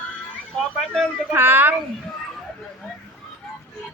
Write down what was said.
รอแป๊บนึง ครับ